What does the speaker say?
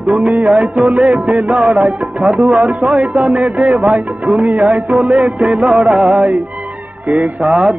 দুনিয়ায় চলেছে লড়াই, সাধু আর শয়তানে দে ভাই, দুনিয়ায় চলেছে লড়াই। কে সাধু।